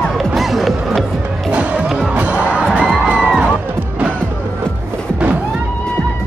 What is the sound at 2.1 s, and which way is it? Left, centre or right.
Music, right.